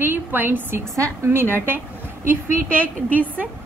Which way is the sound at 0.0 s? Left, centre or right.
Right.